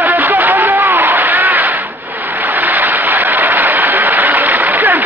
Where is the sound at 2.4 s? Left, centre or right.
Right.